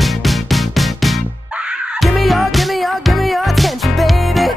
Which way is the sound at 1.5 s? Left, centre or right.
Centre.